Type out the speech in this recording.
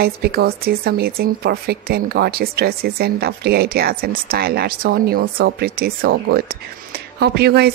Because these amazing, perfect and gorgeous dresses and lovely ideas and style are so new, so pretty, so good. Hope you guys